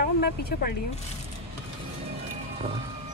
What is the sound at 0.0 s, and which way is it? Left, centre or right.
Speech, left.